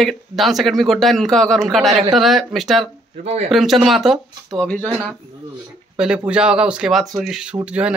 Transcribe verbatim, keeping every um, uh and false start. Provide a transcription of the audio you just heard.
Dance academy Godda है उनका होगा और उनका डायरेक्टर है मिस्टर प्रेमचंद महतो। तो अभी जो है ना पहले पूजा होगा, उसके बाद शूट जो है ना।